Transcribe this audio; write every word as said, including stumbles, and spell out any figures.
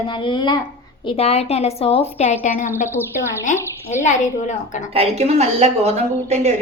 നല്ല ഇതായിട്ട് നല്ല സോഫ്റ്റ് ആയിട്ടാണ് നമ്മുടെ പുട്ട് വന്നേ. എല്ലാവരും ഇതുപോലെ നോക്കണം. കഴിക്കുമ്പോൾ നല്ല ഗോതമ്പ് പുട്ടിന്റെ ഒരു.